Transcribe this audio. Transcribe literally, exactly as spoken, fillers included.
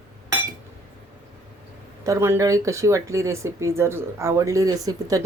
तर मंडळी, कशी वाटली रेसिपी? जर आवडली रेसिपी तर.